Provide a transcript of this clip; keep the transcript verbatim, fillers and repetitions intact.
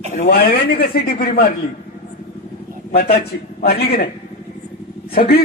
आणि वाळव्याने कशी डिग्री मारली मताची, मारली की नाही सगळी?